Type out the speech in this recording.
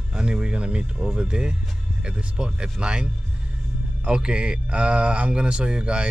अनि we gonna meet over there at the spot at 9. Okay, I'm gonna show you guys.